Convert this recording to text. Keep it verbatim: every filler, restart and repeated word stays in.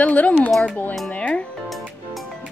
A little marble in there.